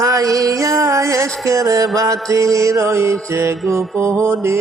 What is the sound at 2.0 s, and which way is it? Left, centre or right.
Mantra, right.